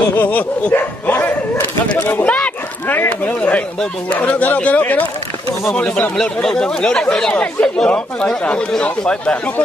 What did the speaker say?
Don't fight back. Don't fight back.